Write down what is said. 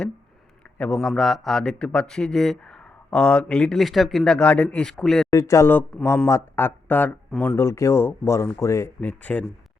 এবং আমরা দেখতে পাচ্ছি যে লিটল স্টার কিন্ডার গার্ডেন স্কুলের পরিচালক মোহাম্মদ আক্তার মণ্ডলকেও বরণ করে নিচ্ছেন।